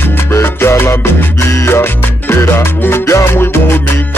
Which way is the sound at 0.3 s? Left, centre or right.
Left.